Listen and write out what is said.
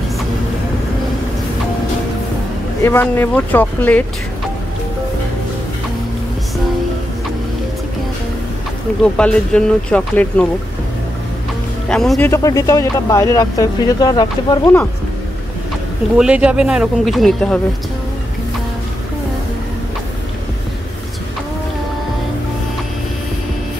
এবার নেব চকলেট, গোপালের জন্য চকলেট নেবো। এমন কিছু চকলেট নিতে হবে যেটা বাইরে রাখতে হবে, ফ্রিজে তো আর রাখতে পারবো না, গলে যাবে না, এরকম কিছু নিতে হবে।